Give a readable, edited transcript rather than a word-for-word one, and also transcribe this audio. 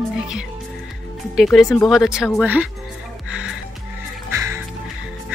देखिए डेकोरेशन बहुत अच्छा हुआ है।